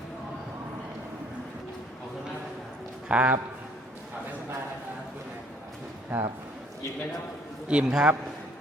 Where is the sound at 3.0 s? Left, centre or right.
Centre.